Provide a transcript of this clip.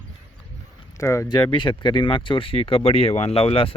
तर ज्या बी शेतकरीने मागच्या वर्षी कबड्डी हे वाण लावलं असेल.